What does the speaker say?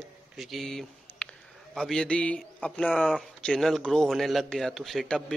क्योंकि अब यदि अपना चैनल ग्रो होने लग गया तो सेटअप भी।